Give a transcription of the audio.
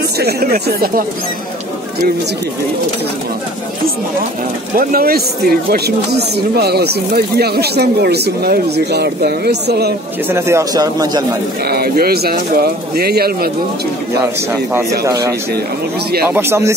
Qırmızı kekik 30 manat. 30 manat? Bax, nə istəyirik? Başımızın üstünü bağlasınlar ki, yağışdan qorusunlar bizi, qardan. Vəssalam. Keçən həftə yağış yağırdı, mən gəlmədim. Hə, görürsən, bax. Niyə gəlmədin? Çünki yağış, palçıq yağış idi. Amma biz gəldik. Başlamız.